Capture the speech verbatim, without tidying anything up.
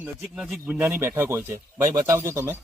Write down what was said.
નજીક નજીક ભીંડાની બેઠક હોય છે. ભાઈ, બતાવજો તમે.